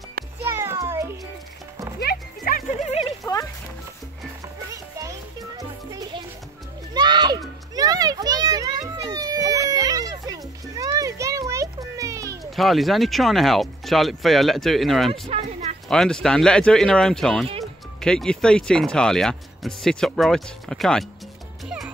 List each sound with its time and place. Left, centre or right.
0.4 s music: centre
2.0 s music: left
4.6 s music: centre
6.9 s children playing: centre
12.4 s speech: centre
15.2 s a sound: right
15.9 s speech: centre
21.6 s music: centre